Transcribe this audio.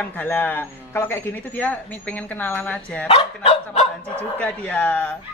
Yang galak. Kalau kayak gini tuh dia pengen kenalan aja, pengen kenalan sama Banci juga dia.